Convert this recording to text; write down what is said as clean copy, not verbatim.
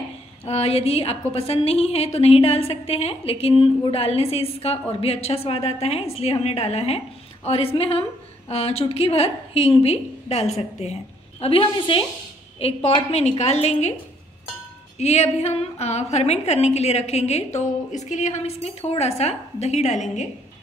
यदि आपको पसंद नहीं है तो नहीं डाल सकते हैं, लेकिन वो डालने से इसका और भी अच्छा स्वाद आता है, इसलिए हमने डाला है। और इसमें हम चुटकी भर हींग भी डाल सकते हैं। अभी हम इसे एक पॉट में निकाल लेंगे। ये अभी हम फर्मेंट करने के लिए रखेंगे, तो इसके लिए हम इसमें थोड़ा सा दही डालेंगे।